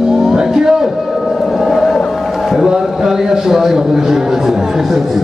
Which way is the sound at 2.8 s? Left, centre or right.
Centre.